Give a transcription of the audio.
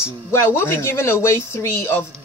Well, we'll be giving away three of